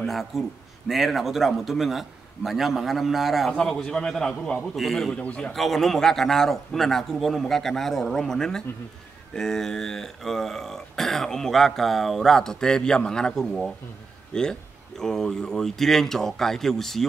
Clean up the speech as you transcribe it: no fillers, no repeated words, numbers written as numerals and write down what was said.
Nakuru, nere nabo toramotome ng'a manya amang'ana buna are abwo. Ase Abagusii bamete Nakuru abwo, totomere gocha Gusii aa. Bono omogaka naro, buna Nakuru bono omogaka naro ororo omonene, omogaka oratotebie amang'ana korwa oo, oitire enchoka ekegusii.